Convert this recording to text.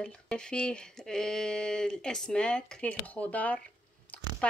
فيه الأسماك، فيه الخضار.